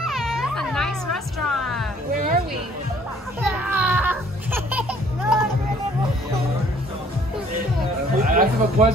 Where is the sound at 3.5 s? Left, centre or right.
Centre.